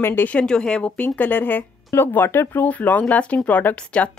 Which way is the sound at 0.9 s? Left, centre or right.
Left.